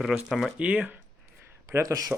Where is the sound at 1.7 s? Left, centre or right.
Right.